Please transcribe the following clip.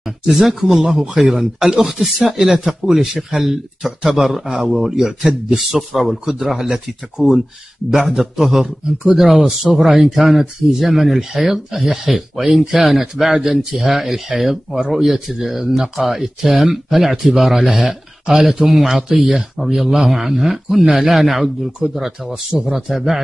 جزاكم الله خيرا. الأخت السائلة تقول يا شيخ، هل تعتبر أو يعتد بالصفرة والكدرة التي تكون بعد الطهر؟ الكدرة والصفرة إن كانت في زمن الحيض فهي حيض، وإن كانت بعد انتهاء الحيض ورؤية النقاء التام فلا اعتبار لها. قالت أم عطية رضي الله عنها: كنا لا نعد الكدرة والصفرة بعد.